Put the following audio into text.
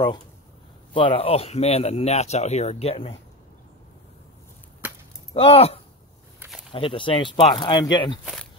But oh man, the gnats out here are getting me. Oh, I hit the same spot. I am getting